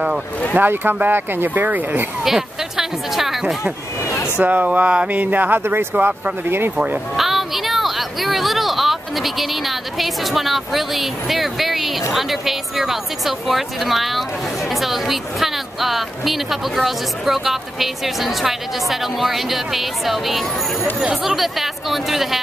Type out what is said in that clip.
So now you come back and you bury it. Yeah, third time's the charm. So, I mean, how'd the race go out from the beginning for you? You know, we were a little off in the beginning. The pacers went off really, they were very underpaced. We were about 6:04 through the mile. And so we kind of, me and a couple girls just broke off the pacers and tried to just settle more into a pace. So it was a little bit fast going through the half.